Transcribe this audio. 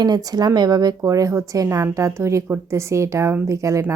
এনেছিলাম, এভাবে করে হচ্ছে নানটা তৈরি করতেছি। এটা বিকালে।